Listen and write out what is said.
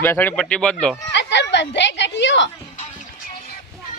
બેસાડી પટ્ટી બાંધ દો. આ તર બંધે ગઠિયો.